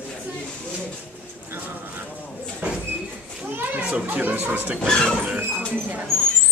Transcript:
It's so cute, I just want to stick my hand in there.